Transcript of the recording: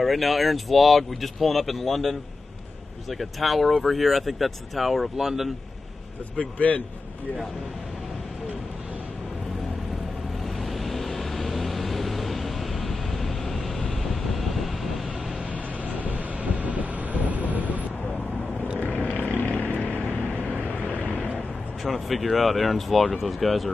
Right now, Aaron's vlog, we're just pulling up in London. There's like a tower over here. I think that's the Tower of London. That's Big Ben. Yeah. I'm trying to figure out Aaron's vlog if those guys are